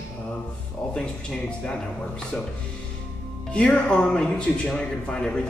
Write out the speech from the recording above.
of all things pertaining to that network. So here on my YouTube channel, you're going to find everything.